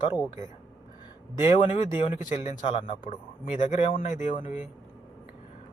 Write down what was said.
Okay. దేవునివి దేవునికి చెల్లించాలన్నప్పుడు మీ దగ్గర ఏమున్నాయి దేవునివి?